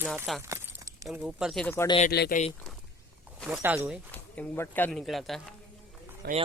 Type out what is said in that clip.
હતા, કેમ કે ઉપરથી તો પડે એટલે કંઈ મોટા જ હોય, કેમ બટકા જ નીકળ્યા હતા અહીંયા.